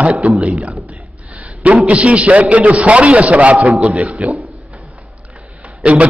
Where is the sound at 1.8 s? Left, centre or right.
Right.